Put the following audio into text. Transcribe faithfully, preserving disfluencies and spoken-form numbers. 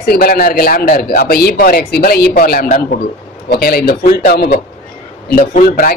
எக்ஸுக்கு பதிலா என்ன இருக்குது? லேம்டா இருக்குது. அப்போ இ பவர் எக்ஸுக்கு பதிலா இ பவர் லேம்டான்னு போடுவோம். ஓகேங்களா? இந்த ஃபுல் டேர்முக்கும் இந்த ஃபுல்.